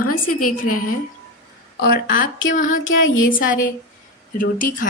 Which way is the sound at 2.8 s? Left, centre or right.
Left.